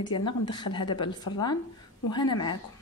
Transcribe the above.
ديالنا غندخلها دابا للفران وهنا معاكم.